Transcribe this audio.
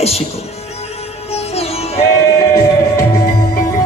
Shri Gaur.